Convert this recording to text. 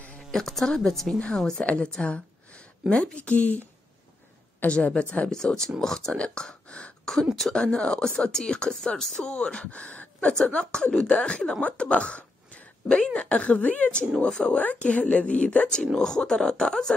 اقتربت منها وسألتها: ما بك؟ أجابتها بصوت مختنق: كنت أنا وصديقي الصرصور نتنقل داخل مطبخ بين أغذية وفواكه لذيذة وخضرة.